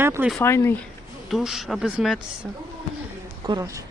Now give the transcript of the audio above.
Теплий, файний душ, аби змитися. Коротше.